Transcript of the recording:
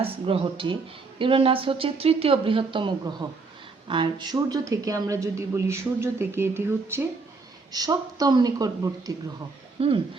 গ্রহটি, Uranus হচ্ছে তৃতীয় বৃহত্তম গ্রহ। আর সূর্য থেকে আমরা যদি বলি, সূর্য থেকে এটি হচ্ছে সপ্তম নিকটবর্তী গ্রহ।